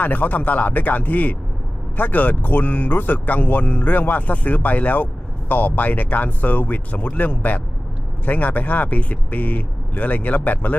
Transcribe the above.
เนี่ยเขาทำตลาดด้วยการที่ ถ้าเกิดคุณรู้สึกกังวลเรื่องว่าถ้าซื้อไปแล้วต่อไปในการ service สมมติเรื่องแบต ใช้งานไป 5 ปี 10 ปี หรืออะไรเงี้ยแล้วแบตมันเริ่ม